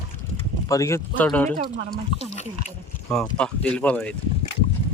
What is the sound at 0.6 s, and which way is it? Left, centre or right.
Speech, centre.